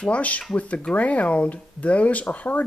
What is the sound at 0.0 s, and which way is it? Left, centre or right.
Speech, left.